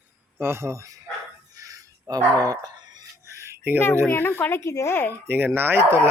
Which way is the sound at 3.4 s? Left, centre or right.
Right.